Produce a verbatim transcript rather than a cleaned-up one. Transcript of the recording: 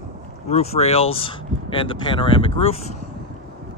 Roof rails and the panoramic roof.